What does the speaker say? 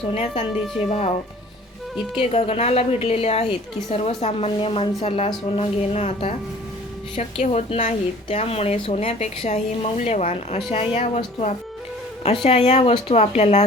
सोन्या चांदीचे भाव इतके गगनाला भिडलेले आहेत की सर्वसामान्य माणसाला सोनं घेणं आता शक्य होत नाही. त्यामुळे सोन्यापेक्षाही मौल्यवान अशा या वस्तू आपल्याला.